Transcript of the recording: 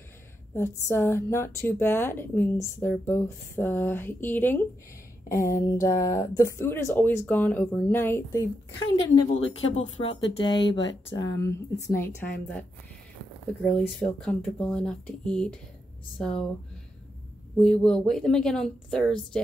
That's not too bad. It means they're both eating. And the food is always gone overnight. They kind of nibble the kibble throughout the day, but it's nighttime that the girlies feel comfortable enough to eat. So we will weigh them again on Thursday.